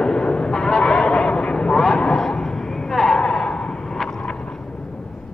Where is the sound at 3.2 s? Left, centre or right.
Left.